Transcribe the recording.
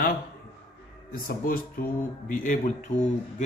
Now it's supposed to be able to